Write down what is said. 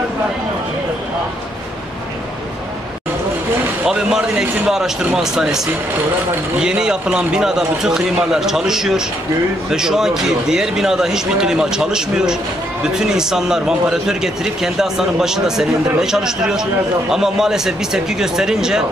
Abi Mardin Eğitim ve Araştırma Hastanesi yeni yapılan binada bütün klimalar çalışıyor ve şu anki diğer binada hiçbir klima çalışmıyor. Bütün insanlar vantilatör getirip kendi hastanın başında serinlendirmeye çalıştırıyor. Ama maalesef biz tepki gösterince.